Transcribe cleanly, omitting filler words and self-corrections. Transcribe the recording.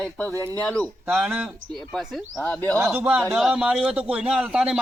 એક પર વેણ્યાલું. તાણ. પછી હા, બે હો. રાજુભા, દવા મારી હોય તો કોઈને હાલતા નહીં.